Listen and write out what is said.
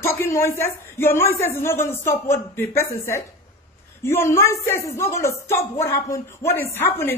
Talking nonsense. Your nonsense is not going to stop what the person said. Your nonsense is not going to stop what happened, what is happening.